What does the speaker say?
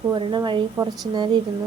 പോരണ വഴി കുറച്ച് നേരം ഇരുന്നു.